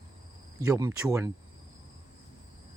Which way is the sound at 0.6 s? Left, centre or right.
Centre.